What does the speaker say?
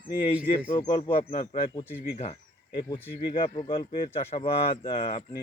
আপনি এই যে প্রকল্প আপনার প্রায় 25 বিঘা, এই 25 বিঘা প্রকল্পের চাষাবাদ আপনি।